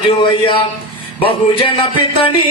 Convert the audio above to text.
అయ్యా బహుజన పితని.